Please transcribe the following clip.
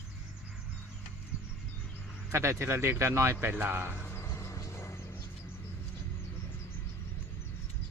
ก็ได้ทีละเล็กละน้อยไปล่ะ